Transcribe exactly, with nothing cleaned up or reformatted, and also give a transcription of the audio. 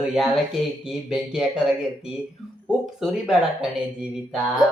ಯಾವಕ್ಕೆ ಇಕ್ಕಿ ಬೆಂಕಿ ಹಾಕೋದಾಗಿರ್ತಿ. ಉಪ್ಪು ಸುರಿಬೇಡ ಕಣೆ ಜೀವಿತ.